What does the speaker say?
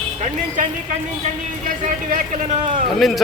ఖండించండి, ఖండించండి విజయసాయి రెడ్డి వ్యాఖ్యలను. ఖండించండి.